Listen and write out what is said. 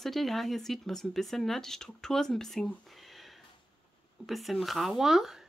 Seht ihr, ja, hier sieht man es ein bisschen, ne? Die Struktur ist ein bisschen rauer.